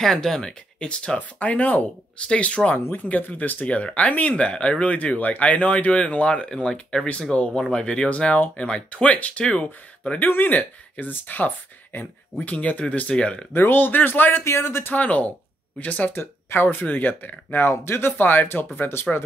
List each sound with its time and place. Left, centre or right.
0.0 s speech: centre
6.7 s speech: centre
13.5 s speech: left
14.4 s speech: left
14.9 s speech: left
16.1 s speech: left